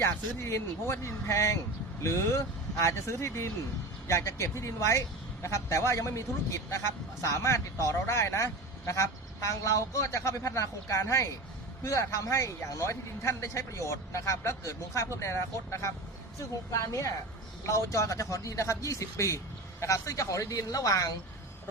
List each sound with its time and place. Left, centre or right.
0.0 s a man's voice: left